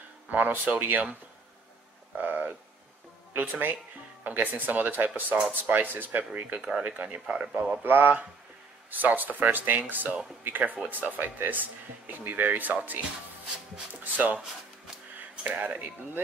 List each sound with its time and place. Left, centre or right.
0.3 s speech: right
2.1 s a sound: right
3.3 s speech: right
7.8 s speech: right
14.1 s speech: right
15.4 s speech: right